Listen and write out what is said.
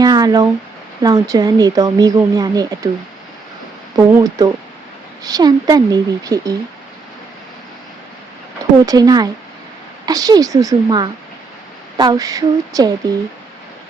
လုံးလောင်ကျွမ်းနေသောမီးခိုးများနှင့်အတူဘဝသို့လျှံတက်နေပြီဖြစ်၏။ထိုချိန်၌အရှေ့စူးစူးမှတောက်ရှူးကျယ်သည်။